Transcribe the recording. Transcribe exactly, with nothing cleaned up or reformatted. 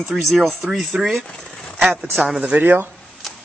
three zero three three at the time of the video.